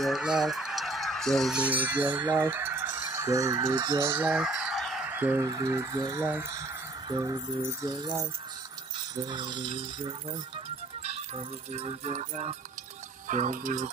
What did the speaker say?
Your life. Go live your life. Go live your life. Go live your life. Go live your life. Go live your life. Go live your life. Go live.